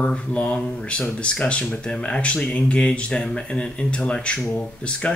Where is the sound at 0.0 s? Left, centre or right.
Left.